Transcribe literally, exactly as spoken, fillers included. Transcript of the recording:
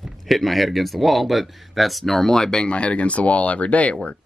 Hitting my head against the wall, but that's normal. I bang my head against the wall every day at work.